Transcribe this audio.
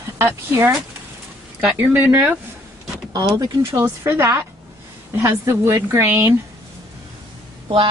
Up here, got your moonroof, all the controls for that. It has the wood grain, black.